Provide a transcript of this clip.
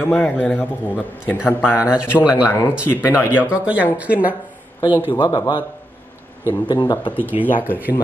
มากเลยนะครับโอ้โหแบบเห็นทันตานะช่วงหลังๆฉีดไปหน่อยเดียวก็ยังขึ้นนะก็ยังถือว่าแบบว่า เห็นเป็นแบบปฏิกิริยาเกิดขึ้นมา